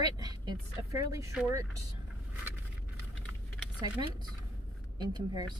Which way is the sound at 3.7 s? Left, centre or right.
Centre.